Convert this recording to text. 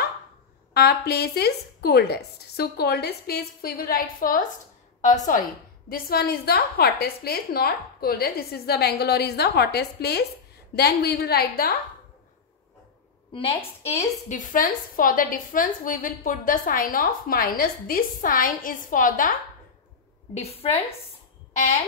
Our place is coldest. So coldest place we will write first. Sorry, this one is the hottest place, not coldest. This is the Bangalore is the hottest place. Then we will write the next is difference. For the difference we will put the sign of minus. This sign is for the difference and